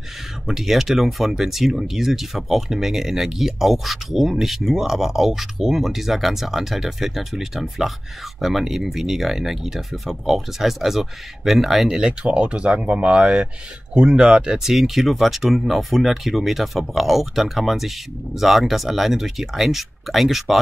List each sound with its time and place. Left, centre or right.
0.5 s speech: centre